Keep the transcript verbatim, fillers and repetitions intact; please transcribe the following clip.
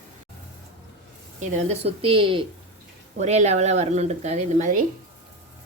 இதை வந்து சுற்றி ஒரே லெவலாக வரணுன்றதுக்காக இந்த மாதிரி.